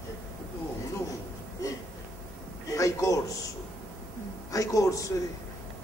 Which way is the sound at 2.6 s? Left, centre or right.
Left.